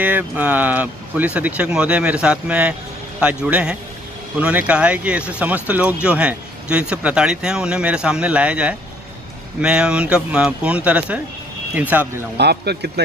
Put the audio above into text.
Police अधीक्षक महोदय मेरे साथ में आज जुड़े हैं। उन्होंने कहा है कि ऐसे समस्त लोग जो हैं, जो इनसे प्रताड़ित हैं, उन्हें मेरे सामने लाया जाए, मैं उनका पूर्ण तरह से इंसाफ दिलाऊंगा। आपका कितना?